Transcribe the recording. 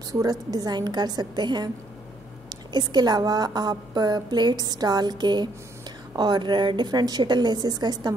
खूबसूरत डिज़ाइन कर सकते हैं। इसके अलावा आप प्लेट्स डाल के और different shuttle laces का इस्तेमाल।